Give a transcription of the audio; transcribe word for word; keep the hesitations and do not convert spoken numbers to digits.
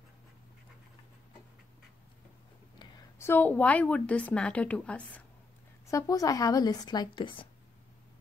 So why would this matter to us? Suppose I have a list like this.